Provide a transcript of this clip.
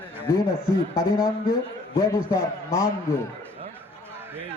Venus C 14, Gopi star 4.